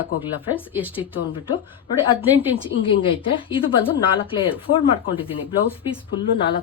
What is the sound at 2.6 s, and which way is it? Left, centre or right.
Speech, centre.